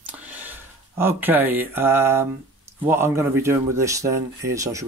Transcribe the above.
Okay, what I'm going to be doing with this then is I shall